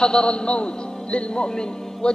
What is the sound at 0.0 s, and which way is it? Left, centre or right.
Speech, left.